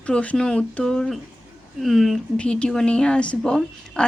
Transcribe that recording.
প্রশ্ন উত্তর ভিডিও নিয়ে আসবো।